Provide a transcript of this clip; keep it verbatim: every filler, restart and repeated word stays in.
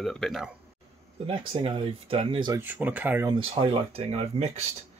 A little bit now. The next thing I've done is I just want to carry on this highlighting, and I've mixed.